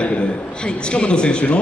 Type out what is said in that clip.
はい、近本選手の。